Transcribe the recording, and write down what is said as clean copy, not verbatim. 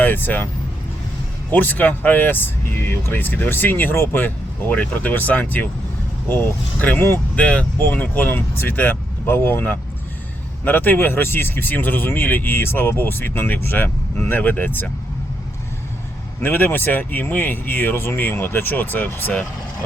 Курська АЕС і українські диверсійні групи, говорять про диверсантів у Криму, де повним ходом цвіте бавовна. Наративи російські всім зрозумілі, і, слава Богу, світ на них вже не ведеться. Не ведемося і ми, і розуміємо, для чого це все.